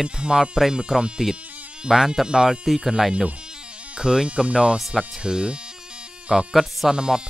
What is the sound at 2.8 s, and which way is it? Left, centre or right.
Speech, centre.